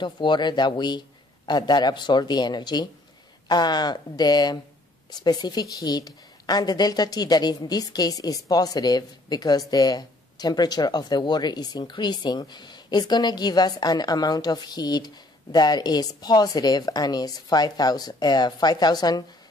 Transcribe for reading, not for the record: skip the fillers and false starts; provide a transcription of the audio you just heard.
Of water that absorb the energy, the specific heat, and the delta T that in this case is positive because the temperature of the water is increasing, is going to give us an amount of heat that is positive and is 5,000.